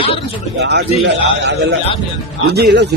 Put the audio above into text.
அதெல்லாம் விஜயில.